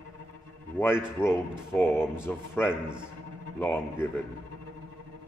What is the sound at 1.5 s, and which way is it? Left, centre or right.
A man's voice, centre.